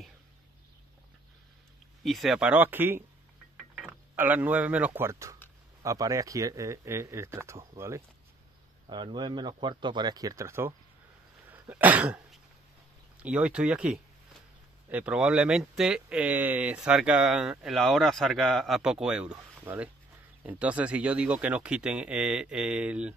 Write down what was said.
Y se aparó aquí a las 9 menos cuarto. Aparé aquí el tractor, ¿vale? A las 9 menos cuarto aparé aquí el tractor. Y hoy estoy aquí. Probablemente salga la hora salga a poco euros, ¿vale? Entonces, si yo digo que nos quiten el